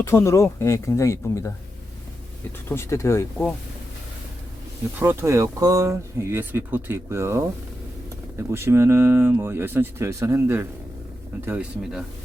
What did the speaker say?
투톤으로 굉장히 이쁩니다. 투톤 시트 되어 있고, 풀 오토 에어컨, USB 포트 있고요. 보시면은 뭐 열선 시트, 열선 핸들 되어 있습니다.